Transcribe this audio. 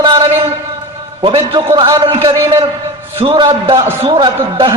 আলামিন পবিত্র কোরআনুল কারীমের সূরাতুদ।